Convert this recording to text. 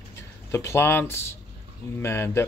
The plants, man, that